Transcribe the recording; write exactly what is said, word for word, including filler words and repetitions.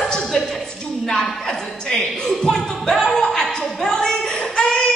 Such is the case, do not hesitate. Point the barrel at your belly. Aim.